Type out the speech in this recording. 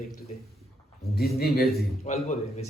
একটু দে। ডিজনি বেশি। অল্প দে, বেশি।